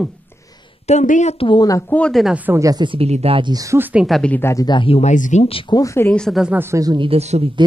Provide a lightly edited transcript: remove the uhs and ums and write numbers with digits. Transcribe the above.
Também atuou na coordenação de acessibilidade e sustentabilidade da Rio+20, Conferência das Nações Unidas sobre